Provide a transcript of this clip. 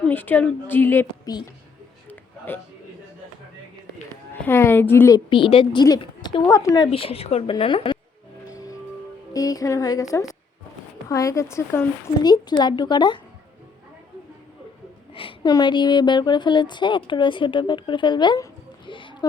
মিষ্টি আলু জিলেপি। হ্যাঁ জিলেপি, এটা জিলেপি, কেউ আপনারা বিশ্বাস করবেন না। না, এইখানে হয়ে গেছে, হয়ে গেছে কমপ্লিট লাড্ডু করা। আমার বের করে ফেলেছে, একটা রয়েছে, ওটা বের করে ফেলবে।